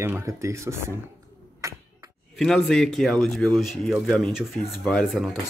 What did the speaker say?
Tem um marca-texto assim. Finalizei aqui a aula de biologia, obviamente eu fiz várias anotações.